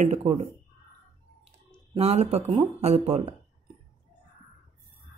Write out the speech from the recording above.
2 கோடு, 4 பக்கமும் அது போல்.